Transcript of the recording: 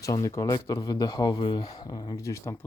Kolektor wydechowy, gdzieś tam.